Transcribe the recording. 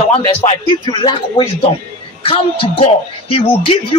1 verse 5. If you lack wisdom, come to God. He will give you.